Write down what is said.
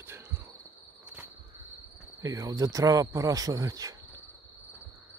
I ovde trava porasla već.